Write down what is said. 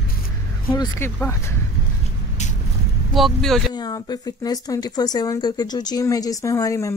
और उसके बाद वॉक भी हो जाए। यहाँ पे फिटनेस 24/7 करके जो जिम है जिसमें हमारी।